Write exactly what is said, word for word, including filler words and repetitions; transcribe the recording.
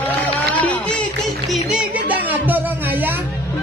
Ini ini kita ngatur orang ayah.